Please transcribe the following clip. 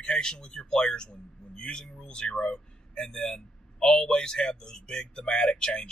With your players when using Rule Zero, and then always have those big thematic changes.